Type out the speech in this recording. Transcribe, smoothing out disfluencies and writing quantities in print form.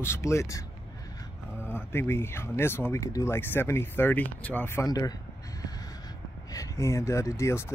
Split. I think on this one we could do like 70-30 to our funder, and the deal